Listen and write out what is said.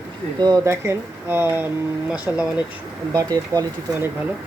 তো দেখেন মাশাআল্লাহ অনেক বাটের কোয়ালিটিটা অনেক ভালো।